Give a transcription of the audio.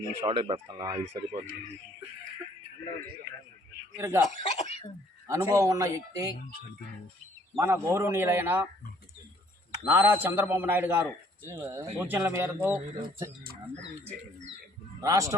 నేను షార్ట్ పెడతాను, ఇది సరిపోతుంది. దీర్ఘ అనుభవం ఉన్న వ్యక్తి మన గౌరవనీయులైన నారా చంద్రబాబు నాయుడు గారు సూచనల మేరకు రాష్ట్రం.